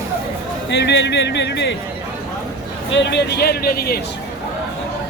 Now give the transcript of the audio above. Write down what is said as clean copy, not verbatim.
এদিকে, এদিকে।